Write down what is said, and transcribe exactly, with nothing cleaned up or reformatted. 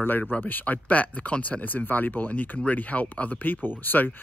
A load of rubbish. I bet the content is invaluable and you can really help other people. So